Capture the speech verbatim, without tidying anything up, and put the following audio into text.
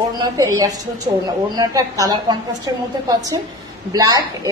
ওড়নাতে এই আসছে হচ্ছে ওড়না। ওড়নাটা কালার কন্ট্রাস্টের মধ্যে পাচ্ছেন, ব্ল্যাক।